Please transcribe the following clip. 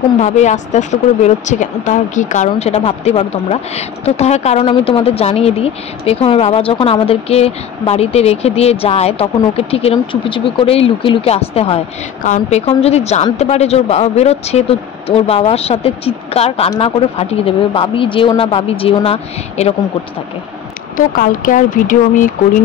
এরকমভাবে আস্তে আস্তে করে বেরোচ্ছে কেন, তার কী কারণ সেটা ভাবতেই পারো তোমরা। তো তার কারণ আমি তোমাদের জানিয়ে দিই। পেখমের বাবা যখন আমাদেরকে বাড়িতে রেখে দিয়ে যায় তখন ওকে ঠিক এরকম চুপি চুপি করেই লুকিয়ে লুকিয়ে আসতে হয়, কারণ পেখম যদি জানতে পারে যে ওর বাবা বেরোচ্ছে তো ওর বাবার সাথে চিৎকার কান্না করে ফাটিয়ে দেবে, বাবি যেও না, বাবি যেও না, এরকম করতে থাকে। তো কালকে আর ভিডিও আমি করিনি।